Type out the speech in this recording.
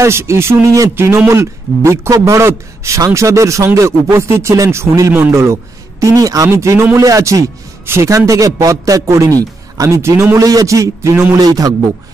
Issue নিয়ে তৃণমূল বিক্ষোভ ভরত সাংসদের সঙ্গে উপস্থিত ছিলেন সুনীল মণ্ডলও। তিনি, আমি তৃণমূলে আছি, সেখান থেকে পদত্যাগ করিনি, আমি তৃণমূলেই আছি, তৃণমূলেই থাকব।